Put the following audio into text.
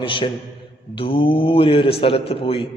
മനുഷ്യൻ ദൂരെ ഒരു സ്ഥലത്ത് പോയി.